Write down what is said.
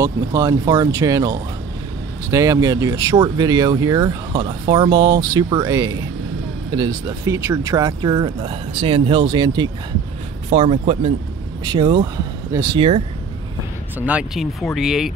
Welcome to Klein Farm Channel. Today I'm going to do a short video here on a Farmall Super A. It is the featured tractor at the Sandhills Antique Farm Equipment Show this year. It's a 1948